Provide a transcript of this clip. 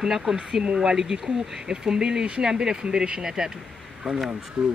Kunako msimu wa ligi kuu 2022 2023. Kwanza namshukuru.